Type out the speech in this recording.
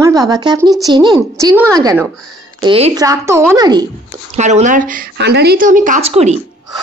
আমার বাবাকে আপনি চেনেন? চিনবো না কেন, এই ট্রাক তো ওনারই, আর ওনার আন্ডারেই তো আমি কাজ করি।